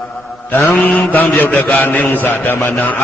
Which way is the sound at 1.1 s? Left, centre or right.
Left.